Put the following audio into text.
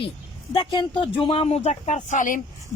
দেখেন তো জুমা মুজাক্কার সালেম।